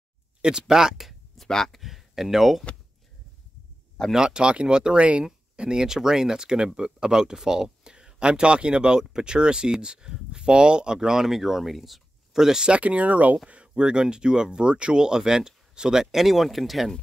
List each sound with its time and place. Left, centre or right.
0.4 s speech: centre
1.4 s speech: centre
1.8 s speech: centre
4.1 s speech: right
5.2 s speech: centre
12.6 s speech: right
13.5 s speech: right; by 16.9 s centre